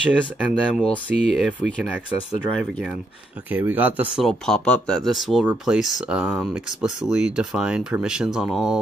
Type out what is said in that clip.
And then we'll see if we can access the drive again. Okay, we got this little pop-up that this will replace explicitly defined permissions on all.